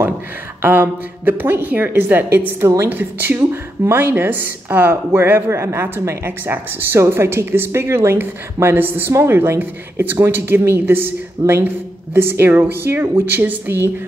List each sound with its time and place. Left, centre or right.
0.6 s a woman's voice: right